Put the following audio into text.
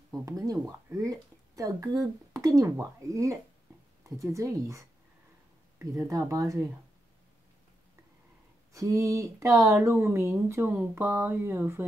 我不跟你玩了，大哥不跟你玩了，他就这意思，比他大8岁。七，大陆民众8月份。